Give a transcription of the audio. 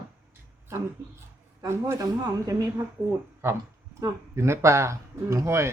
ต๋ามห้วยต๋ามฮ่องมันจะมีผักกูด ครับ เนาะ อยู่ในป่า ในห้วย